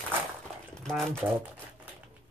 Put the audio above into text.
Mine broke.